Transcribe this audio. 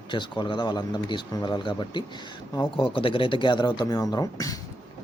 చేసుకోవాలి కదా, వాళ్ళందరినీ తీసుకుని వెళ్ళాలి కాబట్టి ఒక్కొక్క దగ్గర అయితే గ్యాదర్ అవుతాం మేము అందరం.